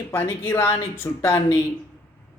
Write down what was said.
పనికిరాని చుట్టాన్ని.